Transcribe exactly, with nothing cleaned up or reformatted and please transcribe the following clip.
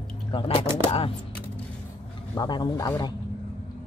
Còn có ba con bún đỏ, bỏ ba con bún đỏ vào đây.